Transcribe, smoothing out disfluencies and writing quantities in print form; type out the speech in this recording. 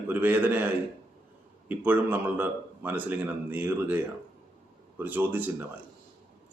ഒരു വേദനയായി ഇപ്പോഴും നമ്മളുടെ മനസ്സിലിങ്ങനെ നീറുകയാണ്, ഒരു ചോദ്യചിഹ്നമായി.